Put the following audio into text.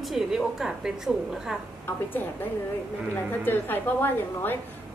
ฉี่นี่โอกาสเป็นสูงนะคะ เอาไปแจกได้เลยไม่เป็นไรถ้าเจอใครเพราะว่าอย่างน้อย